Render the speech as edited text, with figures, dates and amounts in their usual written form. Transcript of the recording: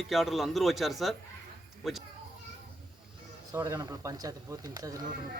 క్యాడర్లు అందరూ వచ్చారు sir. సోడగనపల్లి panchayat booth incharge 130.